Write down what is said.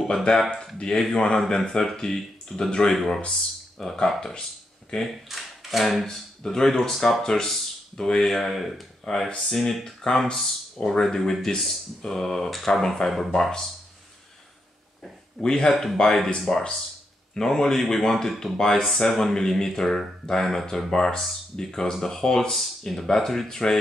Adapt the AV130 to the Droidworx copters, okay? And the Droidworx copters, the way I've seen it, comes already with these carbon fiber bars. We had to buy these bars. Normally we wanted to buy 7mm diameter bars because the holes in the battery tray